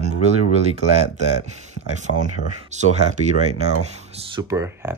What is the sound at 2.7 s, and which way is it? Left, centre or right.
Speech, right.